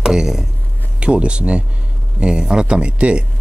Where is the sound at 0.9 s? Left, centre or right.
Right.